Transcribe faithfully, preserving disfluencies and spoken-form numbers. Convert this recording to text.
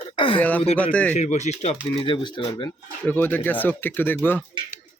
তেলা পোকাতে। বিশেষ বৈশিষ্ট্য আপনি নিজে বুঝতে পারবেন। তো কবুতরটার চোখ একটু দেখবো।